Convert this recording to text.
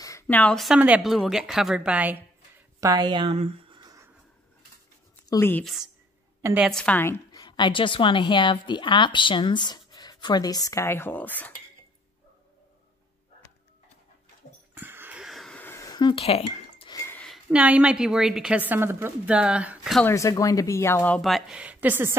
Now, some of that blue will get covered by leaves, and that's fine. I just want to have the options for these sky holes. Okay. Now, you might be worried because some of the colors are going to be yellow, but this is